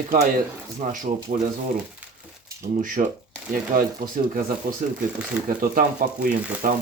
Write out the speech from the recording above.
Зникає з нашого поля зору, тому що, як кажуть, посилка за посилкою, посилка то там пакуємо, то там.